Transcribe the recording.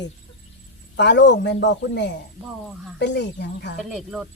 ฝาโลงแม่นบ่คุณแม่ บ่ค่ะ เป็นเลขหยังคะ เป็นเลขรถ